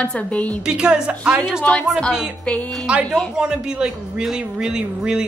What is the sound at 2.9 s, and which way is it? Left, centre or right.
Speech, centre.